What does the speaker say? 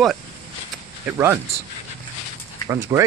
What? It runs. Runs great.